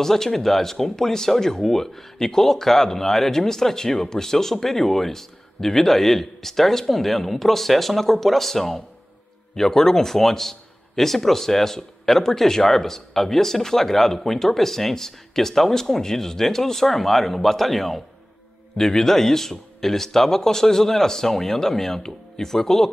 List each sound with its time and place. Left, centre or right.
0.0 s speech: centre